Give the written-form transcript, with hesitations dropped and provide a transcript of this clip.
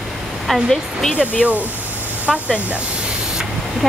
And this speed wheel fastened. You can